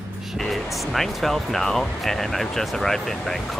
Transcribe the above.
It's 9:12 now and I've just arrived in Bangkok.